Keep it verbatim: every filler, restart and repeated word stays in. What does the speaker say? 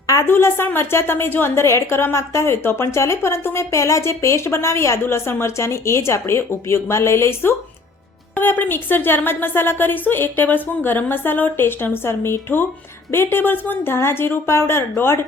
આદુ, લસણ, મરચાં તમે જો અંદર એડ કરવા માંગતા હોય તો પણ ચાલે, પરંતુ મેં પહેલાં જે પેસ્ટ બનાવી આદુ લસણ મરચાંની, એ જ આપણે ઉપયોગમાં લઈ લઈશું. હવે આપણે મિક્સર જારમાં જ મસાલા કરીશું. એક ટેબલ સ્પૂન ગરમ મસાલો, ટેસ્ટ અનુસાર મીઠું, બે ટેબલ સ્પૂન ધાણા જીરું પાવડર, દોઢ.